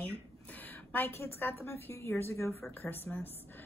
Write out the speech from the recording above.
My kids got them a few years ago for Christmas.